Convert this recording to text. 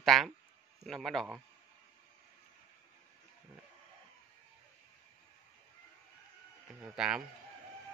8 là mã đỏ. 8.